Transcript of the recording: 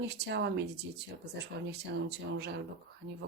Nie chciała mieć dzieci, albo zeszła w niechcianą ciążę, albo, kochani, w